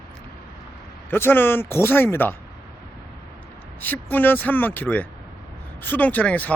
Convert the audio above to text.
이 차는 고상입니다. 19년 3만 킬로에 수동 차량에.